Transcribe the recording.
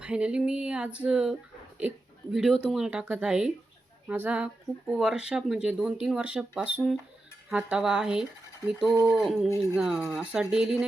Finally मी आज एक video तुम्हाला टाकत आहे. माझा खूप वर्षा म्हणजे 2-3 वर्षापासून हा तवा आहे. मी तो असा डेली नाही.